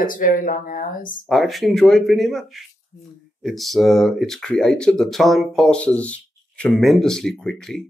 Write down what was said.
It's very long hours. I actually enjoy it very much. It's creative. The time passes tremendously quickly.